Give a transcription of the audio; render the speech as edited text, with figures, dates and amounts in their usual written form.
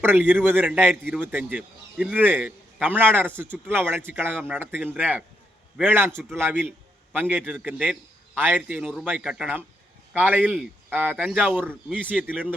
April 20, 2025 இன்று தமிழ்நாடு அரசு சுற்றுலா வளர்ச்சிக் கழகம் நடத்துகின்ற வேளாண் சுற்றுலாவில் பங்கேற்றிருக்கின்றேன். 1500 ரூபாய் கட்டணம். காலையில் தஞ்சாவூர் மியூசியத்திலிருந்து.